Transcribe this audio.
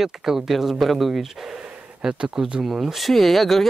Редко кого без бороды увидишь. Я такой думаю, ну все, я говорю,